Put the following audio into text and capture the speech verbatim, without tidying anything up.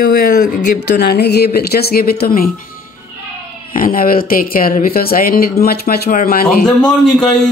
You will give to Nani, give it, just give it to me. And I will take care because I need much, much more money. On the morning I.